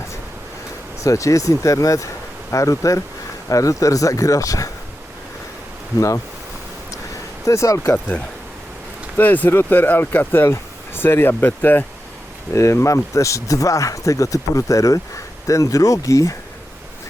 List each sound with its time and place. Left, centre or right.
1.0 s a man's voice: left
7.4 s a man's voice: left
7.9 s speech: left
12.5 s a man's voice: left